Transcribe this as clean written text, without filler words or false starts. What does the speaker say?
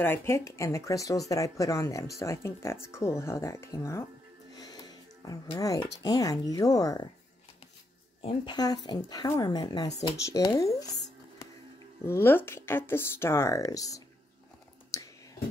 That I pick and the crystals that I put on them. So I think that's cool how that came out. All right, and your empath empowerment message is look at the stars.